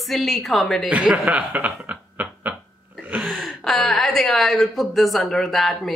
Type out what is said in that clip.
Silly comedy. I think I will put this under that.